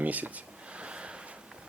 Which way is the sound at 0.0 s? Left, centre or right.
Right.